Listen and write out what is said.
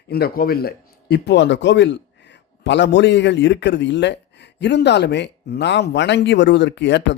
இந்த கோவிலில். இப்போது அந்த கோவில் பல மூலிகைகள் இருக்கிறது இல்லை, இருந்தாலுமே நாம் வணங்கி வருவதற்கு ஏற்றது.